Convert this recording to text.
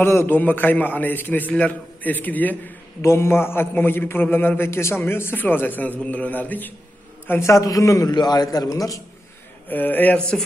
Da donma kayma, hani eski nesiller eski diye donma akmama gibi problemler pek yaşanmıyor. Sıfır alacaksanız bunları önerdik. Hani saat uzun ömürlü aletler bunlar. Eğer sıfır